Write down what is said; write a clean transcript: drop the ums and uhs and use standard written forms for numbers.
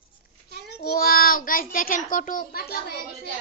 Wow guys, দেখেন কত পাতলা হয়ে গেছে।